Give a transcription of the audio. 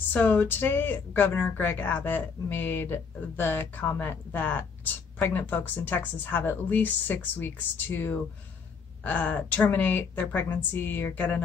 So today, Governor Greg Abbott made the comment that pregnant folks in Texas have at least 6 weeks to terminate their pregnancy or get an